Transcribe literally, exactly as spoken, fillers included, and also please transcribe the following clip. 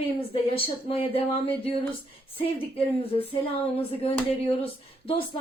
Yüreğimizde yaşatmaya devam ediyoruz. Sevdiklerimize selamımızı gönderiyoruz. Dostlar.